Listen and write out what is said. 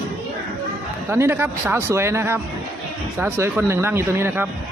ตอนนี้นะครับสาวสวยนะครับ สาวสวยคนหนึ่งนั่งอยู่ตรงนี้นะครับ